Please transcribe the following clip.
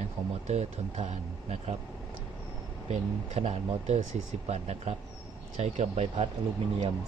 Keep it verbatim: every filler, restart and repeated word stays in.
ของมอเตอร์ทนทานนะครับ เป็นขนาดมอเตอร์ สี่สิบ วัตต์นะครับ ใช้กับใบพัดอลูมิเนียม